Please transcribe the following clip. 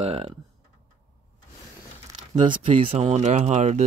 That. This piece, I wonder how hard it